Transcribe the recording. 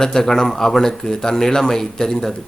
அடுத்த கணம் அவனுக்கு தன் நிலைமை தெரிந்தது.